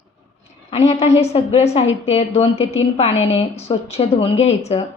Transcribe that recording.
आणि आता हे सगळं साहित्य 2 ते 3 पाण्याने स्वच्छ धुवून घ्यायचं.